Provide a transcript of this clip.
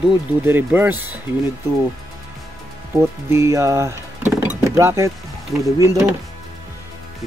Do the reverse. You need to put the bracket through the window.